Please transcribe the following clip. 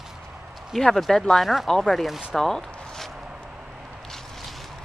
You have a bed liner already installed.